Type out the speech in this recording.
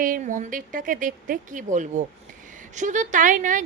এই মন্দিরটাকে দেখতে, কি বলবো। শুধু তাই নয়,